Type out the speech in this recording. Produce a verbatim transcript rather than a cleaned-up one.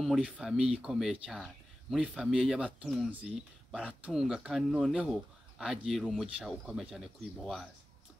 Muri famille ikomeye cyane, muri famille y'abatunzi, baratunga, kandi noneho agirira umugisha ukomeye cyane kuri Bowazi.